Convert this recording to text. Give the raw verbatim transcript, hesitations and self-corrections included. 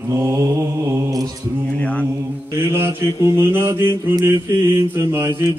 Nostru. Acela ce cu mâna dintr-o neființă mai zidit.